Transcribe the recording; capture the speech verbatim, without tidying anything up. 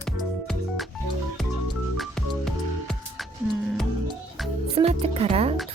음, 스마트카라.